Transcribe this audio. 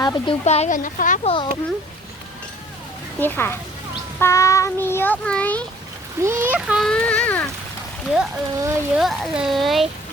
ไปดูปลากันนะครับผม นี่ค่ะ ปลามีเยอะไหม นี่ค่ะ เยอะเลย เยอะเลย